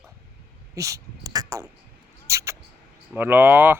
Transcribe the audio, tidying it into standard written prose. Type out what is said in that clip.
મોરલો.